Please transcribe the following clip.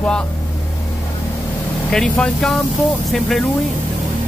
Qua che rifà il campo, sempre lui.